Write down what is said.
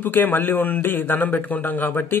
మళ్ళీ ఉండి దండం పెట్టుకుంటాం కాబట్టి.